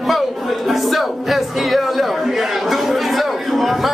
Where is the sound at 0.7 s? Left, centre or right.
Centre.